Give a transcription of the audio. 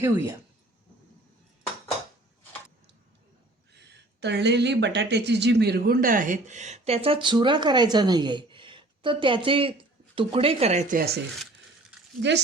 ठेवूया. तळलेली बटाट्याची जी मिरगुंड आहेत त्याचा चुरा करायचा नाही आहे, तर त्याचे तुकडे करायचे असेल. जे.